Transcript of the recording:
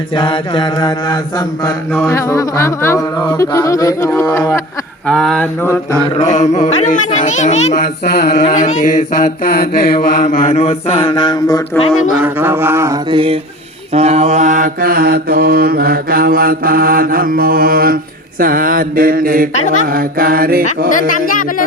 ชาจารณะสัมปันโน สุขโตโลกวิทู อนุตตโร ปุริสะทัมมะสารถิ สัตถา เทวะมะนุสสานัง พุทโธ ภะคะวาติ สวากขาโต ภะคะวะตา ธัมโม สันทิฏฐิโก อะกาลิโก เดินตามย่าไปเลย